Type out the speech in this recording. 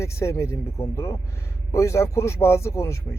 Pek sevmediğim bir konudur o. O yüzden kuruş bazlı konuşmayacağım.